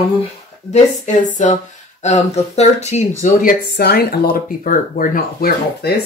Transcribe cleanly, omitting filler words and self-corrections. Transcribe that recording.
This is the 13th zodiac sign. A lot of people were not aware of this.